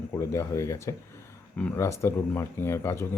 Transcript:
করে দেওয়া হয়ে গেছে। রাস্তার রোড মার্কিংয়ের কাজও।